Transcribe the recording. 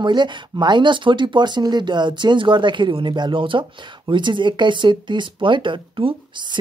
मैले -40%ले चेन्ज गर्दाखेरि हुने भ्यालु आउँछ, which is 2130.26।